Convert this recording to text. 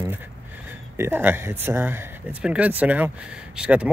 Yeah, it's been good. So now she's got the